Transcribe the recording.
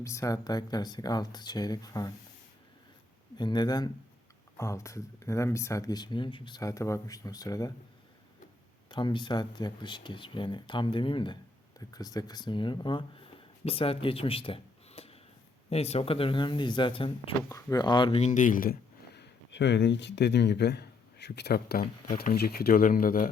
Bir saat daha eklersek 6 çeyrek falan. Neden 6? Neden bir saat geçmiyorum? Çünkü saate bakmıştım o sırada. Tam bir saat yaklaşık geçmiş. Yani tam demeyeyim de dakikası dakikası bilmiyorum ama bir saat geçmişti. Neyse, o kadar önemli değil. Zaten çok ve ağır bir gün değildi. Şöyle iki dediğim gibi şu kitaptan, zaten önceki videolarımda da.